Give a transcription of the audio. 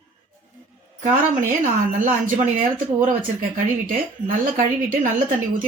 காராமணியை நான் நல்லா 5 மணி நேரத்துக்கு ஊற வச்சுருக்கேன். கழுவிட்டு நல்லா கழுவிட்டு நல்ல தண்ணி ஊற்றி.